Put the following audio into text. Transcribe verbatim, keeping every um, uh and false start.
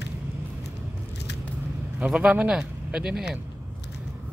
Mababa mo na. Pwede na yan.